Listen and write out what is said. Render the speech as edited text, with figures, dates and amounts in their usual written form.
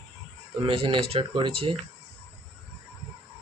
তো machine start করেছি।